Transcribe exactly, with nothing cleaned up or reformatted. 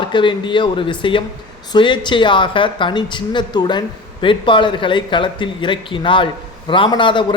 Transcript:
பார்க்க வேண்டிய ஒரு விஷயம், சுயேட்சையாக தனி சின்னத்துடன் வேட்பாளர்களை களத்தில் இறக்கினால் ராமநாதபுரம்.